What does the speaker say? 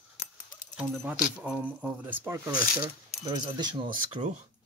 On the bottom of the spark arrestor there is additional screw.